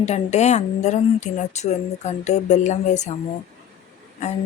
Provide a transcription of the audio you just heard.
ఏంటంటే అందరం తినొచ్చు, ఎందుకంటే బెల్లం వేసాము. అండ్.